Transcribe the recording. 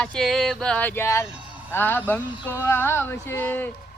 છે બજાર, આ બંકો આવશે.